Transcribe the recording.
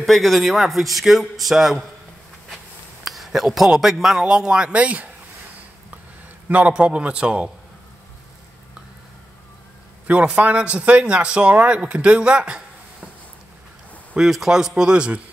Bigger than your average scoot, so it'll pull a big man along like me. Not a problem at all. If you want to finance a thing, that's all right, we can do that. We use Close Brothers. We